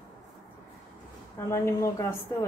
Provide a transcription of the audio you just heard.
Она немного остыла.